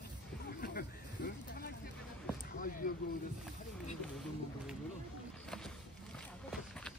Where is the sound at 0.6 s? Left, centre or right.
Left.